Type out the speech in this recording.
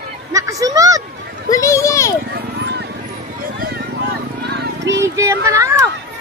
Nakasunod! Huli eh! BJ ang panalo!